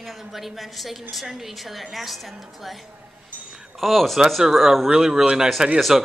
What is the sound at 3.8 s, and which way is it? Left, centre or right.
A woman's voice, centre.